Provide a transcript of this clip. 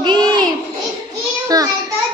Gift. Ha.